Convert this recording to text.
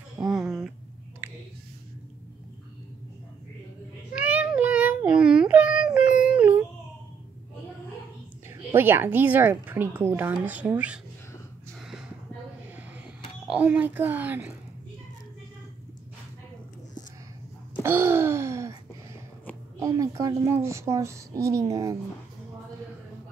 But yeah, these are pretty cool dinosaurs. Oh my god. Oh my god, the Mosasaurus eating them.